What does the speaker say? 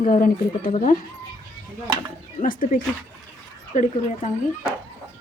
गावरानी कढीपत्ता बघा, मस्तपैकी कढी करूया चांगली.